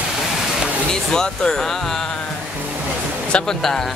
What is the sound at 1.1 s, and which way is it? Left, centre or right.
Speech, centre.